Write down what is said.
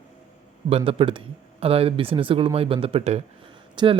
ബന്ധപ്പെടുത്തി, അതായത് ബിസിനസ്സുകളുമായി ബന്ധപ്പെട്ട് ചില.